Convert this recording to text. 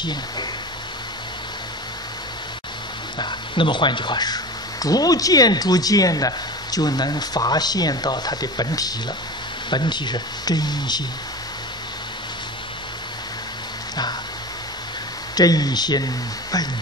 现。那么换一句话说，逐渐逐渐的就能发现到它的本体了。本体是真心啊，真心本。